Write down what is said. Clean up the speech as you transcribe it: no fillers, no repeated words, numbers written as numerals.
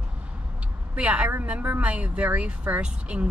But yeah, I remember my very first